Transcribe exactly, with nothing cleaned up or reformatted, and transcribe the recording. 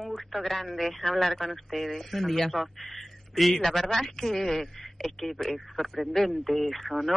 Un gusto grande hablar con ustedes. Buen día. Y la verdad es que es que es sorprendente eso, ¿no?